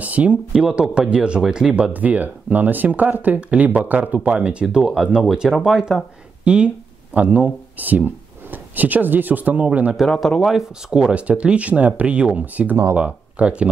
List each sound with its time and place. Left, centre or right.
0.0 s a sound: right
0.5 s speech: centre
1.7 s speech: right; by 5.9 s centre
6.4 s speech: centre
10.0 s a man's voice: centre
10.5 s speech: centre